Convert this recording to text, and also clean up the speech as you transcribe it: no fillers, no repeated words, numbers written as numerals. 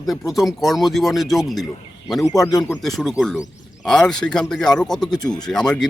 প্রথম কর্মজীবনে যোগ দিল, মানে উপার্জন করতে শুরু করলো। আর সেখান থেকে আরও কত কিছু, সে আমার।